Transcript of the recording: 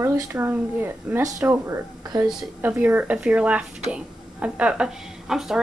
Really starting to get messed over because of your laughing. I'm starting.